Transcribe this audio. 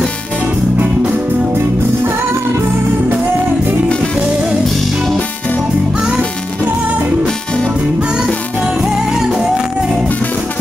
I really need it. I need love. I gotta have it.